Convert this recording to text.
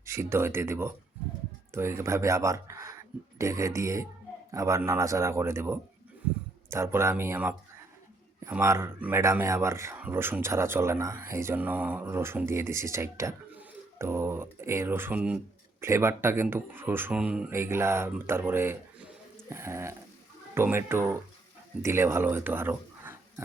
সিদ্ধ হইতে দিব। তো এইভাবে আবার ঢেকে দিয়ে আবার নাড়াচাড়া করে দেব। তারপরে আমি আমার ম্যাডামে আবার রসুন ছাড়া চলে না, এই জন্য রসুন দিয়ে দিছি 4টা। তো এই রসুন ফ্লেভারটা কিন্তু রসুন এইগুলা, তারপরে টমেটো দিলে ভালো হতো আরও।